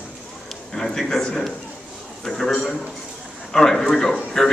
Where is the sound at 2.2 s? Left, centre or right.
Centre.